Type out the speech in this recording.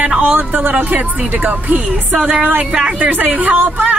And all of the little kids need to go pee. So they're like back there saying, help